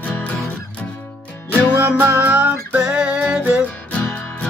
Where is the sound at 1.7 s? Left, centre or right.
Right.